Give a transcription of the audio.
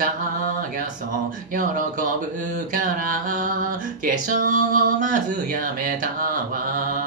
がそう喜ぶから化粧をまずやめたわ。